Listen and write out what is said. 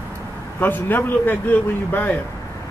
Because it never look that good when you buy it.